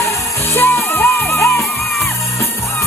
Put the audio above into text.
Hey, hey, hey.